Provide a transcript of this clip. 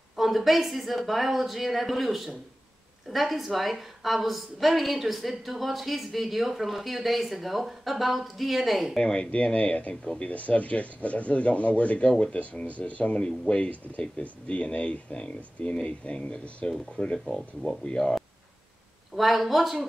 On the basis of biology and evolution. That is why I was very interested to watch his video from a few days ago about DNA. Anyway, DNA I think will be the subject, but I really don't know where to go with this one. There's so many ways to take this DNA thing that is so critical to what we are. While watching